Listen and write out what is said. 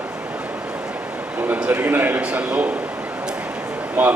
మొన్న జరిగిన ఎలక్షన్లో మా